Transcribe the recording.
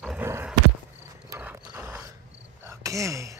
Okay.